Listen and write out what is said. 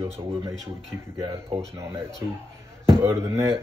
So we'll make sure we keep you guys posted on that too. But other than that,